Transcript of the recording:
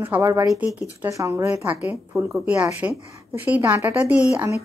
সবার বাড়িতেই কিছুটা সংগ্রহে থাকে, ফুলকপি আসে। তো সেই ডাঁটাটা দিয়েই আমি